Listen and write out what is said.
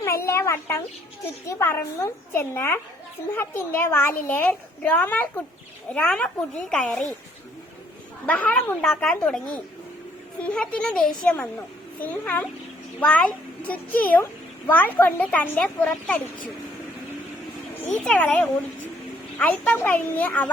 മെല്ലെ വട്ടം ചുറ്റി പറന്നു ചെന്ന് സിംഹത്തിന്റെ വാലിലെ രോമക്കൂട്ടിൽ കയറി ബഹളമുണ്ടാക്കാൻ തുടങ്ങി. സിംഹത്തിനു ദേഷ്യം വന്നു. സിംഹം വാൽ ചുറ്റിയും വാൾ കൊണ്ട് തന്റെ പുറത്തടിച്ചു. ഈച്ചകളെ ഓടിച്ചു. അല്പം കഴിഞ്ഞ് അവ